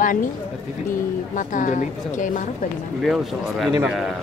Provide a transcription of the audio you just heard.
Ani di mata Kiai Ma'ruf bagaimana? Beliau seorang ya,